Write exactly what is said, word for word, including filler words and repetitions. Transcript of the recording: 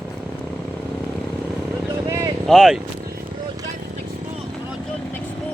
Ay. Text mo. Rojon, text mo.